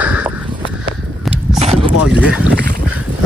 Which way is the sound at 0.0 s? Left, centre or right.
Centre.